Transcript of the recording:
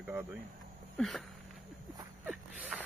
Ainda.